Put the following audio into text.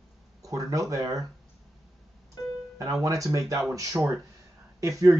Quarter note there. And I wanted to make that one short. If you're